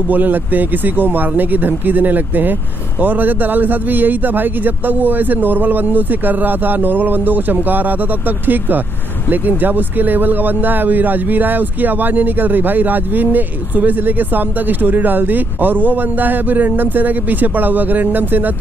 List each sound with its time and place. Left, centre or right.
0.1 s a man's voice: right